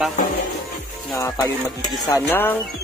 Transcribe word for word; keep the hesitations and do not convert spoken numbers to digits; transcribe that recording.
Na tayo magigisa ng